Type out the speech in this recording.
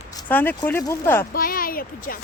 Sen de koli bul da. Bayağı yapacağım.